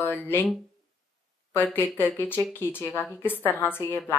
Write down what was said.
Link पर click करके check कीजिएगा कि किस तरह से ये ब्लैक।